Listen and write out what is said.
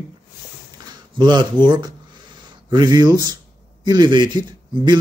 Blood work reveals elevated.